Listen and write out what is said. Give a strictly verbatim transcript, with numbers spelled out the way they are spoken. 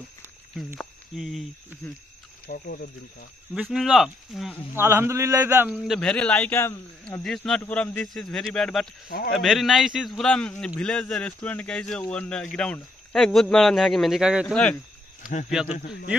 Bismillah. Mm, Alhamdulillah, the, the very like um, this not from this is very bad, but uh, very nice is from village restaurant guys uh, on uh, ground. এই good মারা নাকি Medica তো। You.